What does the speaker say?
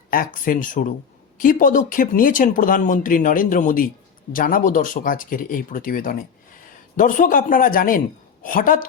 Action শুরু। কী পদক্ষেপ নিয়েছেন প্রধানমন্ত্রী নরেন্দ্র মোদী, জানাবো দর্শক আজকের এই প্রতিবেদনে। দর্শক, আপনারা জানেন হঠাৎ